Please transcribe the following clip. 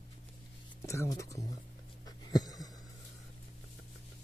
坂本君は？